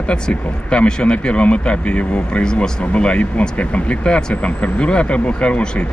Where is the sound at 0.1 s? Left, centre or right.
Centre.